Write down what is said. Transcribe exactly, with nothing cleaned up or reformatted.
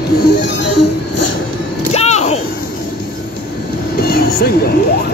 Go! Single.